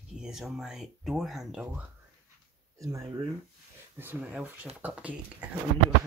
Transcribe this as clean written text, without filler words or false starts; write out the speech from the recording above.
He is on my door handle. This is my room. This is my elf shelf cupcake on the door.